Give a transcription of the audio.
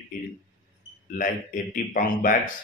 Like 80-pound bags.